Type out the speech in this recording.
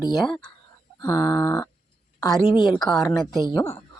அறிவியல் காரணத்தையும்.